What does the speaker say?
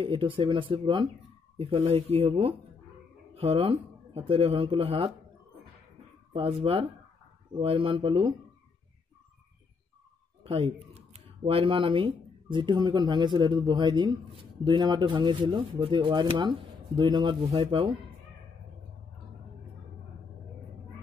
এইটো 7 আছে পূৰণ, ইফালে আহি কি হ'ব? হৰণ, হাতেৰে হৰণ কৰিলে 7, 5 বাৰ ৱাইৰ মান পালোঁ 5। ৱাইৰ মান আমি যিটো সমীকৰণ ভাঙিছিলোঁ সেইটো বহাই দিম। 2 নম্বৰটো ভাঙিছিলোঁ, গতিকে ৱাইৰ মান 2 নম্বৰত বহাই পাওঁ।